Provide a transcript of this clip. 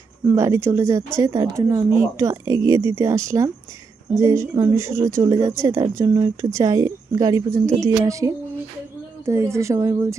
বাড়ি চলে যাচ্ছে, তার জন্য আমি একটু এগিয়ে দিতে আসলাম যে মানুষগুলো চলে যাচ্ছে, তার জন্য একটু যাই, গাড়ি পর্যন্ত দিয়ে আসি। তো এই যে সবাই বলছে।